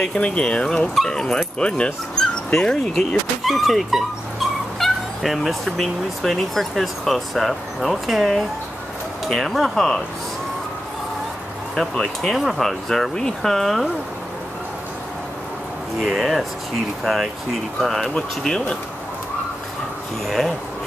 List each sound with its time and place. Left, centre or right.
0.0 s speech: centre
11.7 s speech: centre
16.0 s speech: centre
20.2 s speech: centre